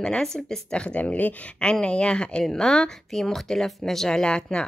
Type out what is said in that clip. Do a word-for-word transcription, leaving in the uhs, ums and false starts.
المنازل بيستخدم لي عنا إياها الماء في مختلف مجالاتنا.